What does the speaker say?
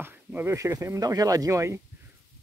Uma vez eu chego assim, me dá um geladinho aí.